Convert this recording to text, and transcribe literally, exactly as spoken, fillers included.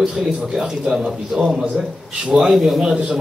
התחיל להתווכח איתה, מה פתאום, מה זה. שבועיים היא אומרת, יש לנו.